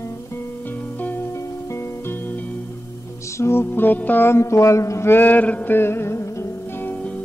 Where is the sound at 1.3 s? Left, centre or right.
Left.